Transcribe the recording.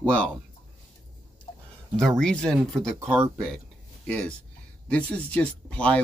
Well, the reason for the carpet is this is just